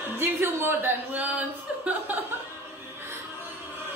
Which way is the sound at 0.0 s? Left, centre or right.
Right.